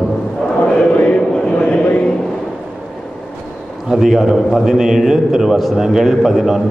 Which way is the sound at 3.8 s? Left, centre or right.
Centre.